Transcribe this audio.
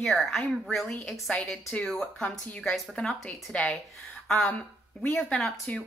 Year. I'm really excited to come to you guys with an update today. We have been up to